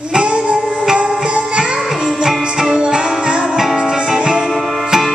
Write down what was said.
Little Walter Nanny comes to our house to stay.